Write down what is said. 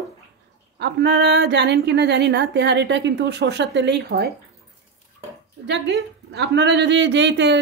আপনারা জানেন কি না জানি না, তেহারিটা কিন্তু সরষার তেলেই হয়। যাকে আপনারা যদি যেই